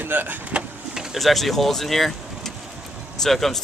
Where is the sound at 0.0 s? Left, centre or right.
Right.